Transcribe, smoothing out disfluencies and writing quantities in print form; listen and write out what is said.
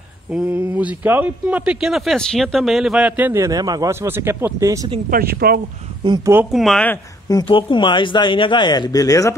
Um musical e uma pequena festinha também ele vai atender, né? Mas agora, se você quer potência, tem que partir para algo um pouco mais da NHL, beleza?